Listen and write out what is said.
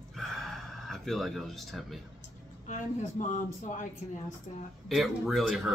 I feel like it'll just tempt me. I'm his mom, so I can ask that. It really hurt.